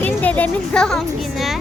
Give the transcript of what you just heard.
Bugün dedemin doğum günü.